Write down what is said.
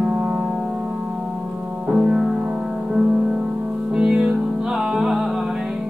Feel alive.